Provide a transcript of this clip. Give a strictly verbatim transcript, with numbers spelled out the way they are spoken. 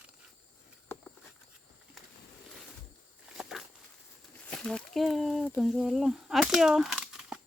Là cái tuần rồi lo à chiều.